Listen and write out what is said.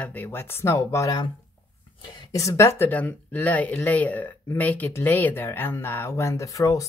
Heavy wet snow, but it's better than make it lay there and when the frost.